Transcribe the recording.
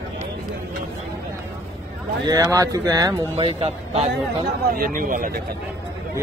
ये हम आ चुके हैं मुंबई का ताज होटल, ये न्यू वाला देखा।